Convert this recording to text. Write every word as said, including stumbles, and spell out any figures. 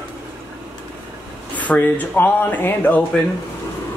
Fridge on and open.